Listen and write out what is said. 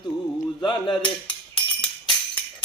तू जान रे.